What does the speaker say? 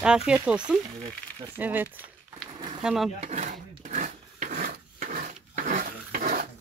Afiyet olsun. Evet. That's the Evet. Tamam.